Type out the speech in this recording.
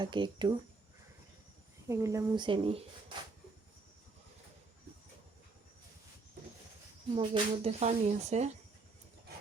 একটু এগুলো মুছে নিই। মগের মধ্যে পানি আছে।